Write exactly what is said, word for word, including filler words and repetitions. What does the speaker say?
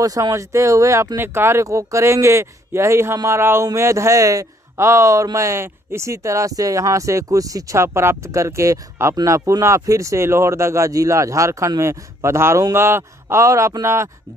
समझते हुए अपने कार्य को करेंगे, यही हमारा उम्मीद है। और मैं इसी तरह से यहाँ से कुछ शिक्षा प्राप्त करके अपना पुनः फिर से लोहरदगा जिला झारखंड में पधारूंगा और अपना।